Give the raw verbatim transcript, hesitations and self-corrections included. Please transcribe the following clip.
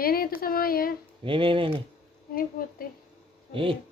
Ini itu sama ya. Ini, ini, ini, ini. Ini putih. Nih.